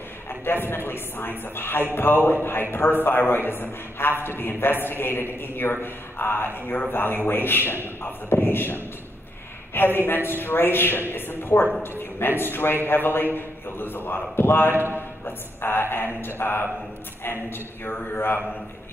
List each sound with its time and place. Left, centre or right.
0.5 s a woman's voice: left
14.7 s a man's voice: right
15.0 s a woman's voice: left